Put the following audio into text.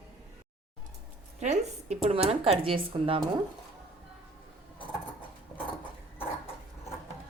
Friends, ఇప్పుడు మనం cut చేసుకుందాము.